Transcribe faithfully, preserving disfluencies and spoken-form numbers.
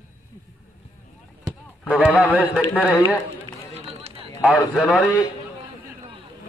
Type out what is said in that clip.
तो दादा मैच देखते रहिए और जनवरी।